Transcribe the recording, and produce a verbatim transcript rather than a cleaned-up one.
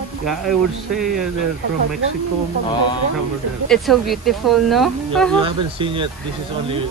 Yeah, I would say uh, they're from Mexico, somewhere there. It's so beautiful, no? You, you haven't seen yet. This is only.